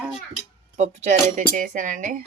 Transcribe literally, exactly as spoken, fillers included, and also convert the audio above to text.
పప్పుచారు అయితే చేశానండి.